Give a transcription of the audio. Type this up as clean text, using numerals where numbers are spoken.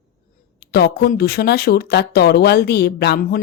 তখন দূষণাসুর তার তরোয়াল দিয়ে ব্রাহ্মণের